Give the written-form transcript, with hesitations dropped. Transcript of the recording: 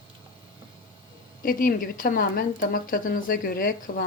Dediğim gibi tamamen damak tadınıza göre kıvam.